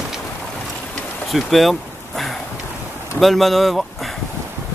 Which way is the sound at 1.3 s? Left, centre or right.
Centre.